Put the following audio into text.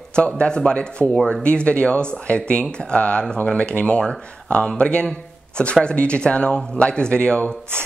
So that's about it for these videos, I think. I don't know if I'm gonna make any more. But again, subscribe to the YouTube channel, like this video.